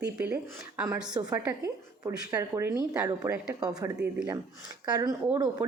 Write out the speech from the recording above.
পেলে আমার সোফাটাকে পরিষ্কার করে নিয়ে তার উপর একটা কভার দিয়ে দিলাম, কারণ ওর ওপর।